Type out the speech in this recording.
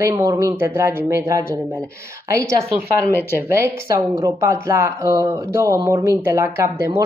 Morminte, dragii mei, dragile mele. Aici sunt farmece vechi, s-au îngropat la două morminte la cap de moș.